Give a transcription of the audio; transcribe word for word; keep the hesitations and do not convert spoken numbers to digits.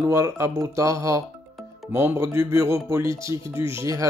Anwar Abu Taha, membre du bureau politique du Jihad.